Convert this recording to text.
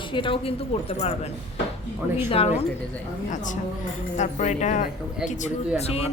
সেটাও কিন্তু করতে পারবেন। খুবই অনেক সুন্দর দারুণ। একটা ডিজাইন। আচ্ছা, তারপর এটা কিছু চেন।